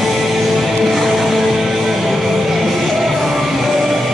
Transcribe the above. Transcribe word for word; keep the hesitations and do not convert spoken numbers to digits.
(no speech)